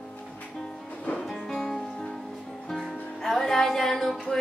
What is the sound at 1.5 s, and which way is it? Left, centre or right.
Music, centre.